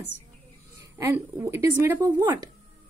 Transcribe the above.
And it is made up of what?